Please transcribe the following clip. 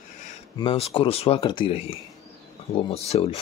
मैं उसको रुसवा करती रही, वो मुझसे।